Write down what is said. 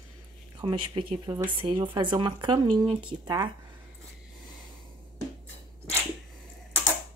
Como eu expliquei pra vocês, vou fazer uma caminha aqui, tá?